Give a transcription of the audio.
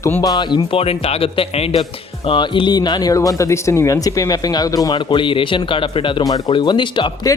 ತುಂಬ ಇಂಪಾರ್ಟೆಂಟ್ ಆಗುತ್ತೆ. ಆ್ಯಂಡ್ ಇಲ್ಲಿ ನಾನು ಹೇಳುವಂಥದ್ದಿಷ್ಟು, ನೀವು NCPI mapping ಆದರೂ ಮಾಡ್ಕೊಳ್ಳಿ, ration card update ಆದರೂ ಮಾಡ್ಕೊಳ್ಳಿ, ಒಂದಿಷ್ಟು ಅಪ್ಡೇಟ್.